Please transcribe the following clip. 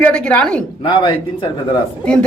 পেয়ারটা কি রানিং? না ভাই, 3-4 ফেদার আছে। 3।